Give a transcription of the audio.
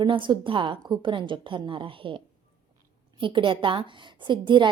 सुद्धा खूप रंजक ठरणार आहे. इकडे आता सिद्धिराज.